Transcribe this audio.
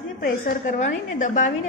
Pressure કરવાની ને દબાવીને.